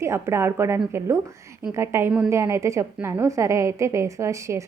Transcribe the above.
అప్పుడు ఆడుకోవడానికి వెళ్ళు, ఇంకా టైం ఉంది అని అయితే చెప్తున్నాను. సరే అయితే ఫేస్ వాష్ చేసి.